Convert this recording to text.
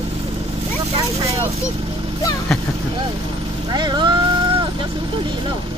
Đấy lô, cho xuống tôi đi lô.